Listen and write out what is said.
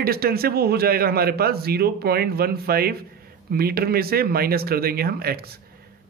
Distance है वो हो जाएगा हमारे पास 0.15 मीटर में से माइनस कर देंगे हम x।